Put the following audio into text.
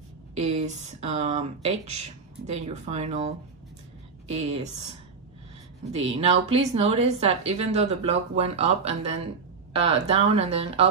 Is H, then your final is D. Now please notice that even though the block went up and then down and then up.